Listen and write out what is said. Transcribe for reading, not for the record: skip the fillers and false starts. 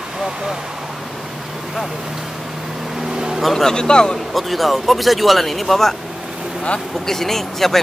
Tahun berapa? 7 tahun. Oh, 7 tahun. Kok bisa jualan ini, Bapak? Hah? Pukis ini siapa yang